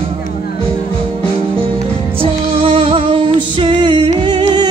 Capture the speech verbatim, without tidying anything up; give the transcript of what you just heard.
就算。